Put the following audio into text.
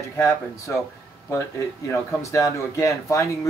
happen. So, but it, you know, comes down to, again, finding